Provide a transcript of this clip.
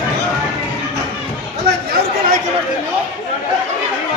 ಅಲ್ಲ, ಯಾವ ರೀತಿ ಆಯ್ಕೆ ಮಾಡ್ತೀರಿ ನೀವು?